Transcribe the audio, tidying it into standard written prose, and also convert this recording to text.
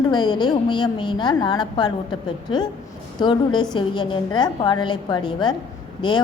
வயதிலே உமையம்மையினால் ஞானப்பால் ஊட்டப்பெற்று தோடுடைய செவியன் என்ற பாடலை பாடியவர்.